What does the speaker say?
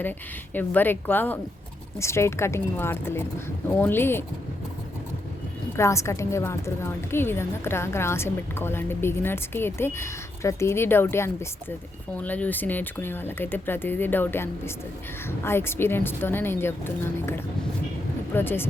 ఎవ్వరు ఎక్కువ straight cutting వాడతలేరు, only cross కటింగే వాడుతారు. కాబట్టి ఈ విధంగా క్రాసే పెట్టుకోవాలండి. బిగినర్స్కి అయితే ప్రతిదీ డౌటే అనిపిస్తుంది. ఫోన్లో చూసి నేర్చుకునే వాళ్ళకైతే ప్రతిదీ డౌటే అనిపిస్తుంది. ఆ ఎక్స్పీరియన్స్తోనే నేను చెప్తున్నాను ఇక్కడ. ఇప్పుడు వచ్చేసి.